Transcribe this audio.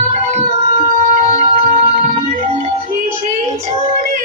ভেসে চলে।